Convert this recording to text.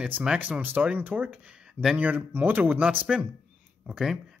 Its maximum starting torque, then your motor would not spin, okay?